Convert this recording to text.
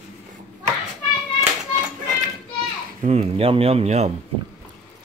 Yum, yum, yum.